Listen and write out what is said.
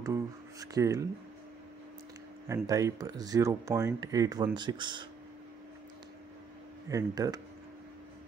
To scale and type 0.816, enter.